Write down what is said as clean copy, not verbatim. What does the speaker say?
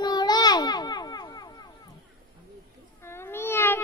রায়। আমি।